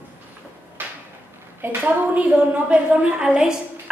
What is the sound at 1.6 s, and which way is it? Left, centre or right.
A woman's voice, right.